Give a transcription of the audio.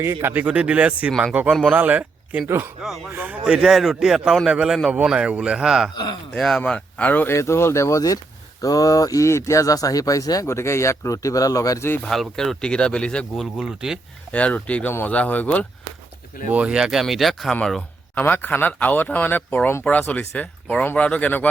কাটি কুটি দিলে, মাংসকণ বনালে, কিন্তু এতিয়া ৰুটি এটাও নেবেলে, নবনাই বোলে। হা, এয়া আমাৰ আৰু এইটো হ'ল দেৱজিত। তো ই এতিয়া জাষ্ট আহি পাইছে, গতিকে ইয়াক ৰুটি বেলা লগাই দিছোঁ। ই ভালকৈ ৰুটিকেইটা বেলিছে, গোল গোল ৰুটি। এয়া ৰুটি একদম মজা হৈ গ'ল, বঢ়িয়াকৈ। আমি এতিয়া খাম। আৰু আমাৰ খানাত আৰু এটা মানে পৰম্পৰা চলিছে। পৰম্পৰাটো কেনেকুৱা?